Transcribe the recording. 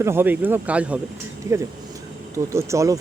হবে, এগুলো সব কাজ হবে, ঠিক আছে। তো তো চলো।